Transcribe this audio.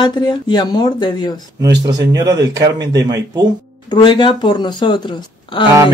Patria y amor de Dios. Nuestra Señora del Carmen de Maipú, ruega por nosotros. Amén.